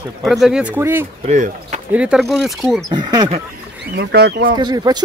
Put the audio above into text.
Продавец курей? Привет. Или торговец кур? Ну как вам? Скажи, почем?